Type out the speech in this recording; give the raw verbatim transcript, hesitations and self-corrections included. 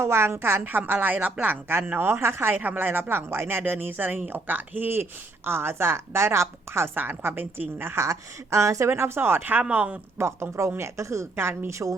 ระวังการทำอะไรลับหลังกันเนาะ ถ้าใครทำอะไรลับหลังไว้เนี่ย เดือนนี้จะมีโอกาสที่ จะได้รับข่าวสารความเป็นจริงนะคะ Seven of Swords ถ้ามองบอกตรงๆเนี่ยก็คือการมีชู้